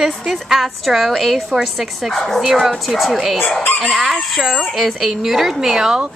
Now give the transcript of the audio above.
This is Astro A4660228, and Astro is a neutered male.